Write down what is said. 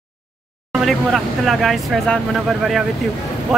Assalamualaikum warahmatullahi guys, Faizan Munawar Waria with you.